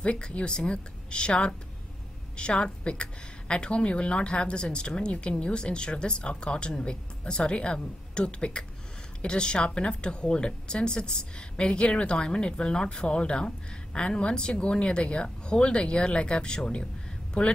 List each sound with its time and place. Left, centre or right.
0.0 s speech: left